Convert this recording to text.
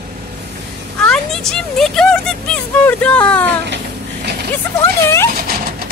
Anneciğim ne gördük biz burada? Yusuf o ne?